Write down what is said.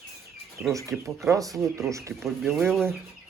Трошки покрасили, трошки побілили.